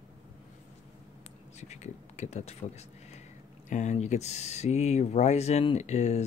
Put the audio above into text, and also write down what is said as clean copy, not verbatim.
See if you could get that to focus. And you could see Ryzen is